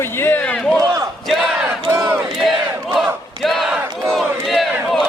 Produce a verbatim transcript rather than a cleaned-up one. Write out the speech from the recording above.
Дякуємо! Дякуємо!